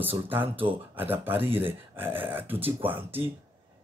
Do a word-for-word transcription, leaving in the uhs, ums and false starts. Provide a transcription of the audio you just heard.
Soltanto ad apparire eh, a tutti quanti.